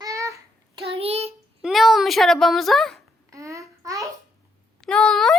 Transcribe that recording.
Ne olmuş arabamıza? Ay. Ne olmuş?